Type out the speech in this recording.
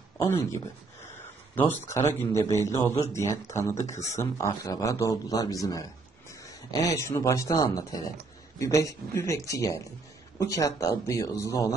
Onun gibi. Dost kara günde belli olur diyen tanıdık hısım, akraba doldular bizim eve. Şunu baştan anlat hele. Bir bekçi geldi. Bu kağıtta adı yazılı olan.